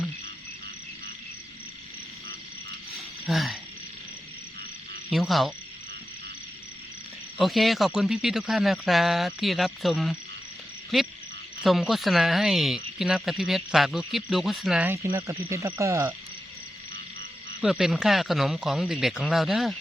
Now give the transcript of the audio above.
เฮ้ย หิวเขา โอเค ขอบคุณพี่ๆทุกท่านนะครับ ที่รับชม คลิป ชมโฆษณาให้พี่นัทกับพี่เพชรฝากดูคลิปดูโฆษณาให้พี่นัทกับพี่เพชรแล้วก็ เพื่อเป็นค่าขนมของเด็กๆของเราเด้อ